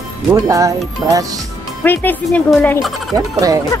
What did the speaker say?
Gulay, fresh. Free taste din yung gulay. Siyempre.